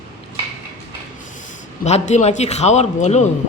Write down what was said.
ভাত দিয়ে মাখিয়ে খাওয়ার বলো।